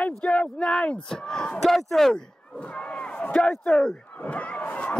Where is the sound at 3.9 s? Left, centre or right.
Left.